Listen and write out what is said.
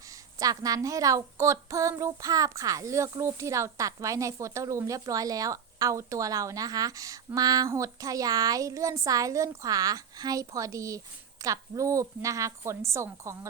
จากนั้นให้เรากดเพิ่มรูปภาพค่ะ เลือกรูปที่เราตัดไว้ใน Photoroom เรียบร้อยแล้ว เอาตัวเรานะคะ มาหดขยายเลื่อนซ้ายเลื่อนขวาให้พอดีกับรูปนะคะ ขนส่งของ